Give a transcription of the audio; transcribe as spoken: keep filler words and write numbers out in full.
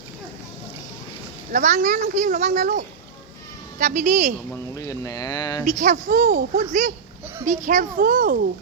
ระวังนะน้องพิมพ์ระวังนะลูก จับดี ระวังลื่นนะ ๆ Be careful พูดสิ Be careful.